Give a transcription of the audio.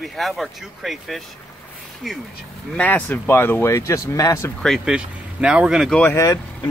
We have our two crayfish, huge, massive by the way, just massive crayfish. Now we're going to go ahead and